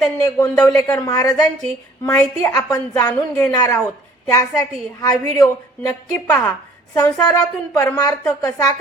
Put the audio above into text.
चैतन्य गोंदवलेकर महाराजांची माहिती आपण जाणून घेणार आहोत. त्यासाठी हा व्हिडिओ नक्की पहा. संसारातून परमार्थ कसा